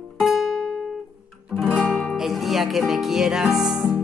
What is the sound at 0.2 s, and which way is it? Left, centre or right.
Guitar, centre.